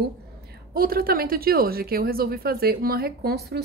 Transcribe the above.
O tratamento de hoje, que eu resolvi fazer uma reconstrução.